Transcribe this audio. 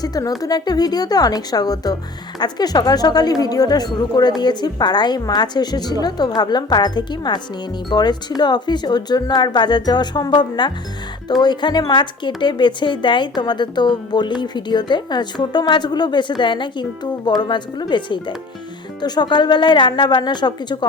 তো নতুন একটা ভিডিওতে অনেক স্বাগত। আজকে সকাল সকালই ভিডিওটা শুরু করে দিয়েছি। পাড়ায় মাছ এসেছিল, তো ভাবলাম পাড়া থেকেই মাছ নিয়ে নিই। বরের ছিল অফিস, ওর জন্য আর বাজার যাওয়া সম্ভব না। তো এখানে মাছ কেটে বেছেই দেয়, তোমাদের তো বলি ভিডিওতে, ছোট মাছগুলো বেছে দেয় না, কিন্তু বড় মাছগুলো বেছেই দেয়। তো সকালবেলায় রান্না বান্না সব কিছু।